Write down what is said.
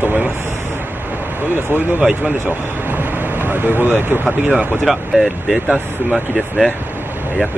と思います。そういうのが一番でしょう。はい、ということで今日買ってきたのはこちら、レタス巻きですね。約